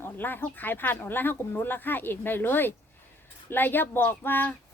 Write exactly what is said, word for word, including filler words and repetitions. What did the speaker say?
ออนไลน์เฮาขายผ่านออนไลน์เฮากำหนดราคาเองได้เลย และอย่าบอกว่า